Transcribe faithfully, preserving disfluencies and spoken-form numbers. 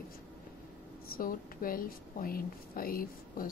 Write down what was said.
So twelve point five percent.